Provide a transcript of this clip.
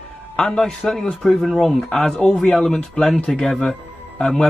And I certainly was proven wrong, as all the elements blend together,